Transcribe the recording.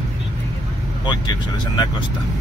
Poikkeuksellisen näköistä.